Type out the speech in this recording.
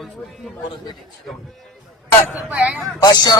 500.